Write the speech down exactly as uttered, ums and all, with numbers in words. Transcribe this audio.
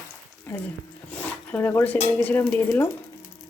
এই যে হালকা করে সেঁকে রেখেছিলাম, দিয়ে দিলাম।